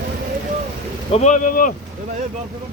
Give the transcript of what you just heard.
বাবু বাবু।